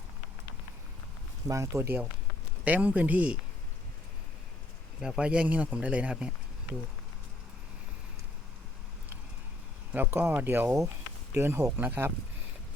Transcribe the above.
บางตัวเดียว เต็มพื้นที่ แบบว่าแย่งที่นอนผมได้เลยนะครับเนี่ยดู แล้วก็เดี๋ยวเดือน 6นะครับ